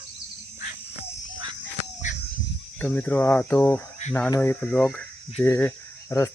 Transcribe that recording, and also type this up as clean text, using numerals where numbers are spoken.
તો મિત્રો, આ તો નાનો એક વ્લોગ જે રસ્તા.